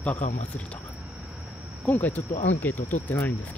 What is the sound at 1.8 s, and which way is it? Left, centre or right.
Speech, left.